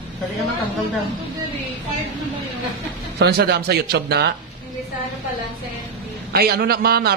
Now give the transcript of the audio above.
Dali na matanggal daw. Saan sa dam sa YouTube na? Hindi, sa ano pa lang, sa FB. Ay, ano na, ma'am?